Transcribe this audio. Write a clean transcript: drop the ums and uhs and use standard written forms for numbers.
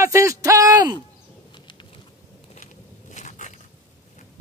System.